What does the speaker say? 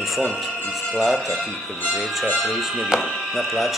Fond iz plata tih poduzeća preusmjeri na plaće.